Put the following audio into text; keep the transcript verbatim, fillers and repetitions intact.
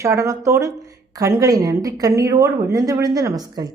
பிட்சாடனத்தோடு கண்களை நன்றி கண்ணீரோடு விழுந்து விழுந்து நமஸ்கரித்தார்.